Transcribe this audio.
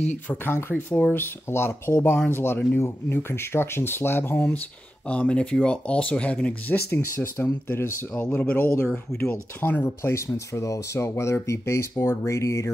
For concrete floors, a lot of pole barns, a lot of new construction slab homes. And if you also have an existing system that is a little bit older, we do a ton of replacements for those. So whether it be baseboard, radiator,